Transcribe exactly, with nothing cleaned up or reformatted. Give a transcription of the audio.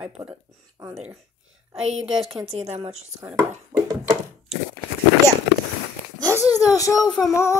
I put it on there. I, you guys can't see that much. It's kind of bad. But yeah. This is the show from all.